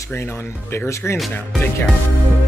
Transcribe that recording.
Screen on bigger screens now. Take care.